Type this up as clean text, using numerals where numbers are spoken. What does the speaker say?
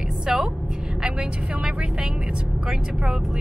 So I'm going to film everything. It's going to probably